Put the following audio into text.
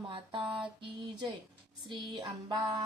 माता की जय. श्री अंबा.